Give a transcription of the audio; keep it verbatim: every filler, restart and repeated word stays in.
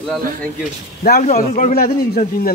ल ल, thank you. दाइ, अघि हजुर गर्लफ्रेन्ड आएको थियो नि रिक्सामा तिनजना।